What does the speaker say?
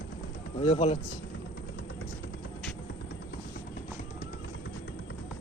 ওই যে পালাচ্ছে।